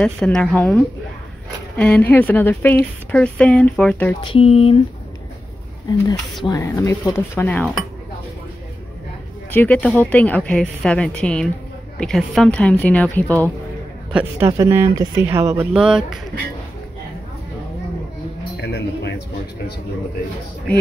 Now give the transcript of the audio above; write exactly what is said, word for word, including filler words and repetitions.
This in their home. And here's another face person, four thirteen. And this one, let me pull this one out. Do you get the whole thing? Okay, seventeen. Because sometimes, you know, people put stuff in them to see how it would look. And then the plant's more expensive than the vase.